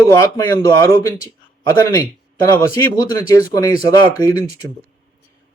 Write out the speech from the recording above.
ఆత్మయందు ఆరోపించి అతనిని తన వశీభూతిని చేసుకుని సదా క్రీడించుచుండు.